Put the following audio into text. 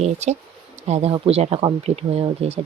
গিয়েছে। আর দেখো পূজাটা কমপ্লিট হয়েও গিয়েছে।